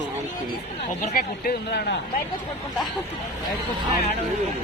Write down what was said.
కొబ్బరికాయ కొట్టేది ఉండదా? బయటకు వచ్చి కొట్టుకుంటా. బయటకు వచ్చినా ఆడ.